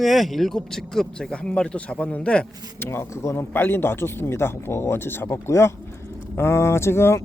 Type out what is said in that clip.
7치급 제가 한 마리 또 잡았는데 그거는 빨리 놔줬습니다. 원치 잡았고요. 지금.